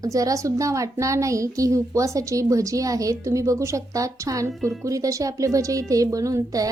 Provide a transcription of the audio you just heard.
जरा सुद्धा वाटणार नाही की ही उपवासाची भजी आहेत. तुम्ही बघू शकता, छान कुरकुरीत असे आपले भजे इथे बनवून तयार.